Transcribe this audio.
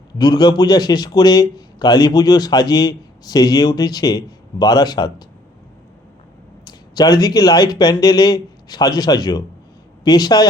দুর্গাপূজা শেষ করে কালী পুজো সাজে সেজে উঠেছে বারাসাত। চারিদিকে লাইট প্যান্ডেলে সাজো সাজো। পেশায়।